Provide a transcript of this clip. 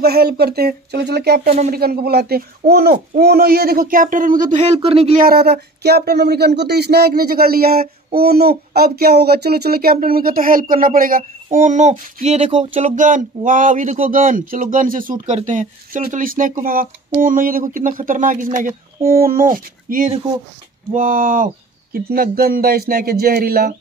Help करते हैं। चलो चलो कैप्टन अमेरिकन को बुलाते हैं। ओ नो, ये देखो कैप्टन अमेरिकन तो हेल्प करने के लिए आ रहा था। कैप्टन अमेरिकन को तो स्नैक ने जकड़ लिया है। ओ नो, अब क्या होगा? चलो चलो कैप्टन अमेरिका तो हेल्प करना पड़ेगा। ओ नो, ये देखो, चलो गन, वाह ये देखो गन, चलो गन से शूट करते हैं। चलो चलो स्नैक को भगा। ओ नो, ये देखो कितना खतरनाक स्नैक है। ओ नो, ये देखो, वाह कितना गंदा स्नैक है, जहरीला।